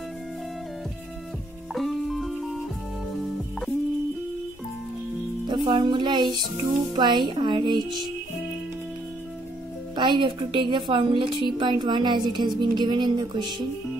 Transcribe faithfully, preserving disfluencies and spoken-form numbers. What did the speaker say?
The formula is two pi R H. Pi, we have to take the formula three point one as it has been given in the question.